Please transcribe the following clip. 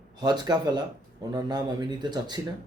হজ কাফেলা, ওনার নাম আমি নিতে চাচ্ছি না।